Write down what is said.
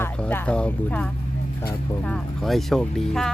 ขอต่อบุญ ค่ะ ครับผม ค่ะ ขอให้โชคดี ค่ะ